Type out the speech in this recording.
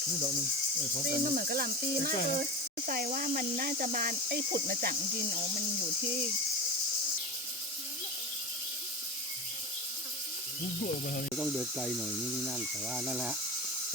นี่ดอกหนึ่งเออพร้อมกัน ปีมันเหมือนกระหล่ำปีมากเลยใจว่ามันน่าจะบานไอ้ผุดมาจากดินอ๋อมันอยู่ที่ Gugur apa ni? ต้องเดินไกลหน่อยนี่นี่นั่น แต่ว่านั่นแหละ